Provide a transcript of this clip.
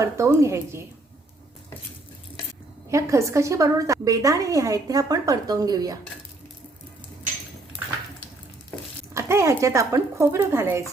परतवून घ्यायची. ह्या खसखशीबरोबर बेदाणे हे आहेत ते आपण परतवून घेऊया. आता ह्याच्यात आपण खोबरं घालायचं.